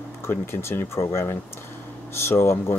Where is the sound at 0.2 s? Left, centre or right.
Left.